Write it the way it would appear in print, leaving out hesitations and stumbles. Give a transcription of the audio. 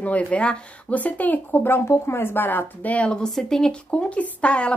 No EVA, você tem que cobrar um pouco mais barato dela, você tem que conquistar ela.